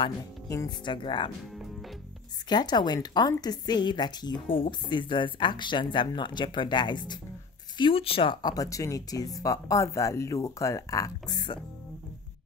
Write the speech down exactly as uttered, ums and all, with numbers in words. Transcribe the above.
On Instagram. Skatta went on to say that he hopes Sizzla's actions have not jeopardized future opportunities for other local acts.